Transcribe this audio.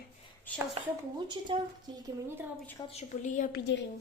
Зараз все вийде, тільки мені треба почекати, щоб олія підігрілася.